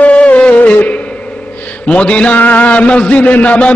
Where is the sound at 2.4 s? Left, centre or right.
Left.